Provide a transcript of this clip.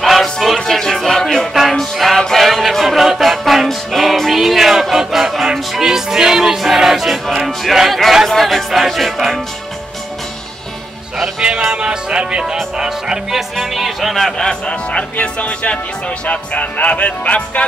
Aż skurcze cię złapią, tańcz, na pełnych obrotach tańcz, to minie ochota tańcz, nic nie mów na razie tańcz, jak gwiazda w ekstazie tańcz. Szarpie mama, szarpie tata, szarpie syn i żona brata, szarpie sąsiad i sąsiadka, nawet babka.